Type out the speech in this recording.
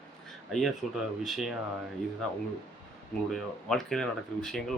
ஐயா சொல்கிற விஷயம் இதுதான். உங்களுடைய வாழ்க்கையில் நடக்கிற விஷயங்கள்.